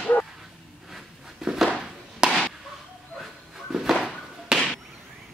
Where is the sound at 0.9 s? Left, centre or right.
Centre.